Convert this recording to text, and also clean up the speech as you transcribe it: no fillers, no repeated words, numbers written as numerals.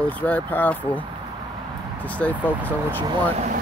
It's very powerful to stay focused on what you want.